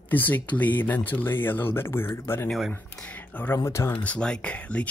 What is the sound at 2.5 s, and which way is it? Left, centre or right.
Speech, centre.